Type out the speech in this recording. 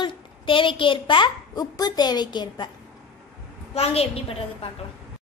தேவைக்கேற்ப, உப்பு தேவைக்கேற்ப. வாங்க எப்படி பண்ணுறது பார்க்கலாம்.